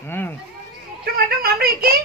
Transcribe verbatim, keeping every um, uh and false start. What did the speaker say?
Hmm. Teng-teng mriki.